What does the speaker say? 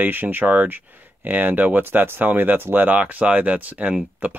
Charge. And what's that's telling me, that's lead oxide, and the